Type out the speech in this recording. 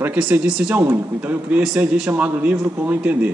Para que esse ID seja único. Então eu criei esse ID chamado livro como entender.